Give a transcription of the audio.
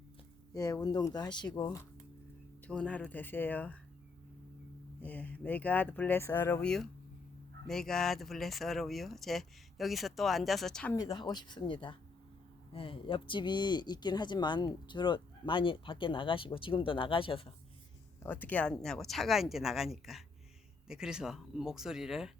예, 운동도 하시고 좋은 하루 되세요. 예, May God bless all of you. May God bless all of you. 제 여기서 또 앉아서 찬미도 하고 싶습니다. 예, 옆집이 있긴 하지만 주로 많이 밖에 나가시고 지금도 나가셔서 어떻게 하냐고 차가 이제 나가니까. 네, 그래서 목소리를.